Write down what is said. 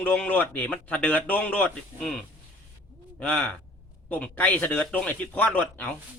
ดงโลดดิมันสะเดิดดงโลด ต้มไก่สะเดิดดงไอ้ทิดพอดโลดเอา